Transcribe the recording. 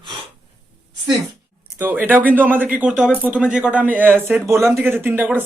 6। তো এটাও কিন্তু আমাদেরকে করতে হবে। প্রথমে যে কটা আমি সেট বললাম, ঠিক আছে, তিনটা করে।